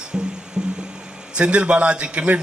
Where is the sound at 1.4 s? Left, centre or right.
Right.